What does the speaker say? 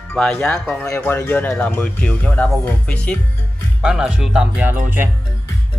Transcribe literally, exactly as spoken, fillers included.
Và giá con Equalizer này là mười triệu nhưng đã bao gồm phí ship. Bác nào sưu tầm thì alo cho em.